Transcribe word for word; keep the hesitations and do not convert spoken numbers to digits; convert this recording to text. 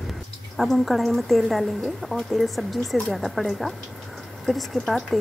अब हम कढ़ाई में तेल डालेंगे और तेल सब्जी से ज़्यादा पड़ेगा। फिर इसके बाद।